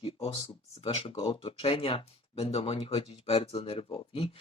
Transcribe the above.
osób z waszego otoczenia. Będą oni chodzić bardzo nerwowi.